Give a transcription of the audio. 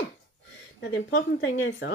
Now the important thing is though,